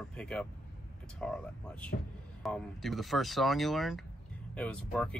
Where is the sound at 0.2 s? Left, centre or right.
Centre.